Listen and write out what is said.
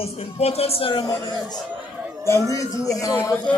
Most important ceremonies that we do have.